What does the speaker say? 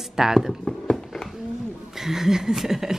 Assustada.